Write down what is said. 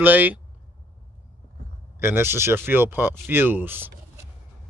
Relay, and this is your fuel pump fuse.